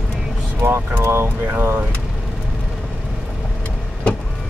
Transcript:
Just walking along behind.